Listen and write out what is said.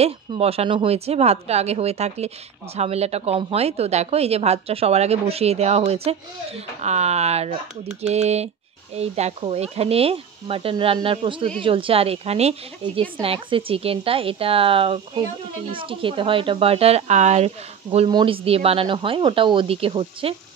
বসানো হয়েছে। ভাতটা আগে হয়ে থাকলে ঝামেলাটা কম হয়। তো দেখো এই যে ভাতটা সবার আগে বসিয়ে দেওয়া হয়েছে। আর ওদিকে এই দেখো এখানে মাটন রান্নার প্রস্তুতি চলছে। আর এখানে এই যে স্ন্যাক্সের চিকেনটা, এটা খুব টেস্টি খেতে হয়। এটা বাটার আর গোলমরিচ দিয়ে বানানো হয়, ওটাও ওদিকে হচ্ছে।